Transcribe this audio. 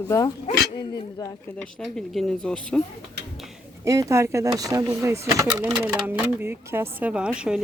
Da 50 lira arkadaşlar, bilginiz olsun. Evet arkadaşlar, burada ise şöyle melamin büyük kase var. Şöyle.